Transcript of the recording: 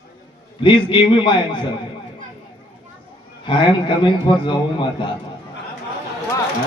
Please give me my answer. I am coming for Jahu Mata.